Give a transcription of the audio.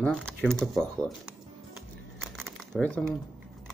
Она чем-то пахла. Поэтому.